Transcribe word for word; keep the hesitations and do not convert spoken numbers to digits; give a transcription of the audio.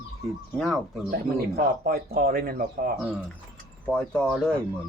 สิยาวเติบ แต่มื้อนี้พ่อปล่อยต่อเลยแม่นบ่พ่อ เออปล่อยต่อเลยมื้อ